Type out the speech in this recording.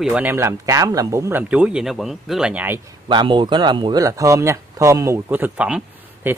Ví dụ anh em làm cám, làm bún, làm chuối gì nó vẫn rất là nhạy. Và mùi của nó là mùi rất là thơm nha, thơm mùi của thực phẩm. Thì.